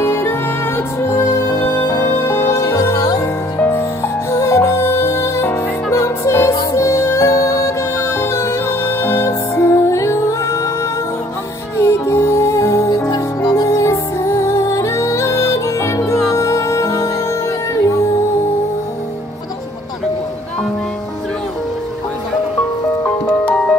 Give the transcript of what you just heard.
다시 이거 다음 뭐지? 멈출 수가 없어요. 이게 내 사랑인걸요. 화장실 갔다 올게.